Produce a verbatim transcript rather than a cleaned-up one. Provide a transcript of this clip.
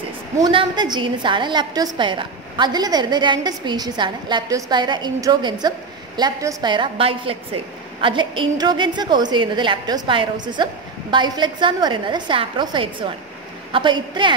മൂന്നാമത്തെ ജീനസ് ആണ് ലെപ്റ്റോസ്പൈറ. അതിൽ വരുന്ന രണ്ട് സ്പീഷീസ് ആണ് ലെപ്റ്റോസ്പൈറ ഇൻട്രോഗൻസും ലെപ്റ്റോസ്പൈറ ബൈഫ്ലെക്സയും. അതിൽ ഇൻട്രോഗൻസ് കോസ് ചെയ്യുന്നത് ലെപ്റ്റോസ്പൈറോസിസും ബൈഫ്ലെക്സ എന്ന് പറയുന്നത് സാപ്രോഫൈറ്റ്സുമാണ്. അപ്പോൾ ഇത്രയാണ്.